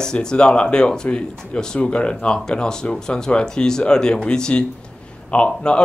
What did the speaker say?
S 也知道了，6除以有15个人啊，根号15，算出来 T 是2.517。好，那。